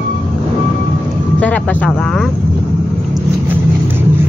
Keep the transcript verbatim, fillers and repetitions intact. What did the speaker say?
Sarap, asawa.